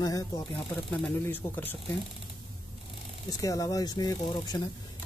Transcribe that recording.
है तो आप यहाँ पर अपना मैनुअली इसको कर सकते हैं। इसके अलावा इसमें एक और ऑप्शन है।